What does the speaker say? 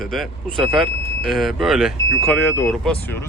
De bu sefer böyle yukarıya doğru basıyoruz.